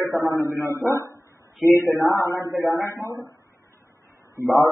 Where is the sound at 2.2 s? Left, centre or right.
Left.